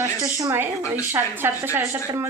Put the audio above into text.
10টার সময়, ওই 7টা 7:30টার মধ্যে।